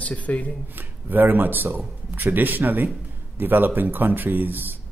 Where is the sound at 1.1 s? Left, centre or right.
Right.